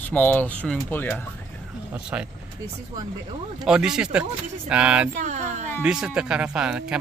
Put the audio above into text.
Small swimming pool ya, outside. This is one bed. Oh, Oh, this is the caravan. This is the caravan.